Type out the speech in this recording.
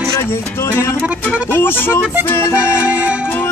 Trayectoria puso Federico.